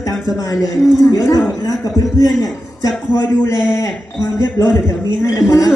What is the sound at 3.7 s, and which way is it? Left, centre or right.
Speech, left.